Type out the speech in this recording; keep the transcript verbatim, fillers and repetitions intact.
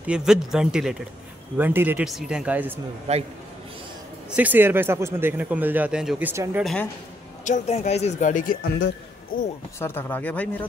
ये with ventilated ventilated seat है guys इसमें, right. Six air bags आपको इसमें देखने को मिल जाते हैं जो कि स्टैंडर्ड हैं। चलते हैं गाइस इस गाड़ी के अंदर। ओ सर टकरा गया भाई मेरा।